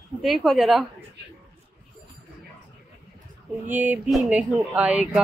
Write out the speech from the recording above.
देखो जरा, ये भी नहीं आएगा।